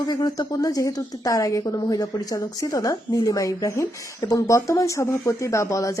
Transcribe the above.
খুবই গুরুত্বপূর্ণ, যেহেতু তার আগে কোনো মহিলা পরিচালক ছিল না, নীলিমা ইব্রাহিম। এবং বর্তমান সভাপতি বা বলা যায়।